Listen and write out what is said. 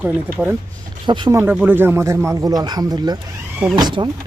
করে নিতে পারেন। সবসময় আমরা বলি যে আমাদের মালগুলো আলহামদুলিল্লাহ খুব স্ট্রং।